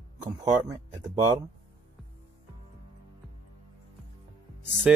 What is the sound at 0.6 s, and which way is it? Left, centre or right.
Speech, centre.